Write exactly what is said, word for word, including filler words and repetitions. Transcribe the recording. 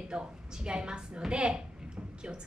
と違いますので、気をつ